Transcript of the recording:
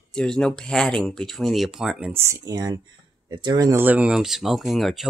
There's no padding between the apartments, and if they're in the living room smoking or choking.